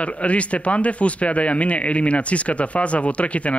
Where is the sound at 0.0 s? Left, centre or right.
Left.